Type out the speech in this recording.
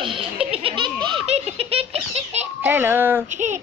Hello.